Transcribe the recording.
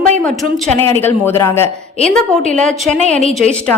மும்பை மற்றும் சென்னை அணிகள் மோதுறாங்க. இந்த போட்டியில சென்னை அணி ஜெயிச்சிட்டாங்க.